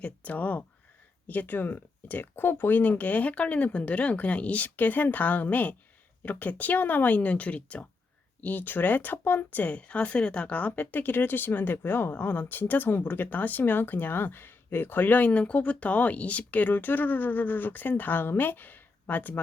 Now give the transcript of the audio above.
겠죠. 이게 좀 이제 코 보이는 게 헷갈리는 분들은 그냥 20개 센 다음에 이렇게 튀어나와 있는 줄 있죠. 이 줄의 첫 번째 사슬에다가 빼뜨기를 해주시면 되고요. 아, 난 진짜 정 모르겠다 하시면 그냥 여기 걸려있는 코부터 20개를 쭈루루루룩 센 다음에 마지막.